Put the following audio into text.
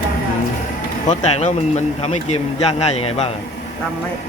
พอแตกแล้วมันทำให้เกมยากง่ายยังไงบ้างอะ ทำให้